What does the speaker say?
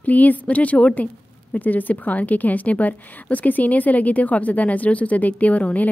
Please मुझे छोड़ दें। मिर्ज़ा जसीब खान के खींचने पर उसके सीने से लगी थी खौफजदा नज़रों से उसे देखते हुए रोने।